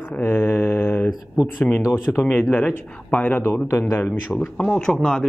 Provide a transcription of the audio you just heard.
But sümüyündə osteotomiya edilərək bayıra doğru döndərilmiş olur. Amma o çox nadir.